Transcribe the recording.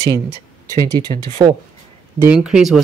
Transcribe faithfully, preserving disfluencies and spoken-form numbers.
twenty twenty-four. The increase was